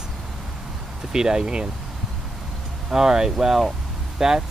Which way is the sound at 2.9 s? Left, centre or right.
Centre.